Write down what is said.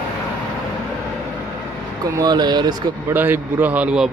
कमाल है यार, इसका बड़ा ही बुरा हाल हुआ।